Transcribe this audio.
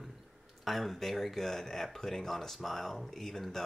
I am very good at putting on a smile, even though.